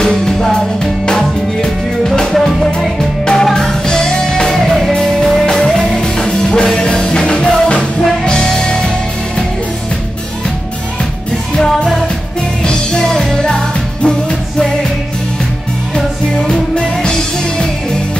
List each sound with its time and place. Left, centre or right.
0.0 s music: centre
2.3 s music: centre; by 7.8 s left
8.3 s music: centre
12.6 s music: centre
16.4 s music: centre